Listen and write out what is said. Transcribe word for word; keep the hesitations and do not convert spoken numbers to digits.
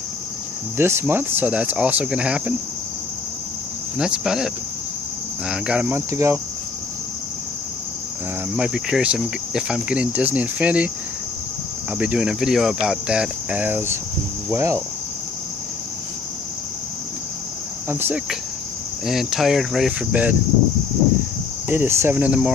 This month, so that's also gonna happen. And that's about it. I uh, got a month to go. Uh, might be curious if I'm getting Disney Infinity. I'll be doing a video about that as well. I'm sick and tired, ready for bed. It is seven in the morning.